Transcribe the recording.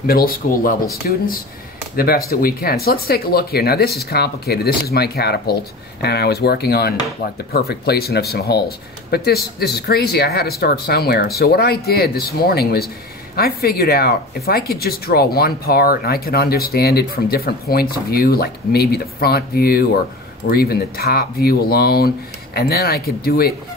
Middle school level students the best that we can. So let's take a look here. Now this is complicated. This is my catapult, and I was working on like the perfect placement of some holes. But this is crazy. I had to start somewhere. So what I did this morning was I figured out if I could just draw one part and I could understand it from different points of view, like maybe the front view or even the top view alone, and then I could do it.